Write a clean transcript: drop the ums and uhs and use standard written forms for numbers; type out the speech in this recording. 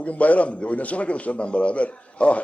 Bugün bayram dedi. Oynasana arkadaşlarından beraber. Ah.